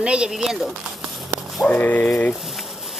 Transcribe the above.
Ella viviendo.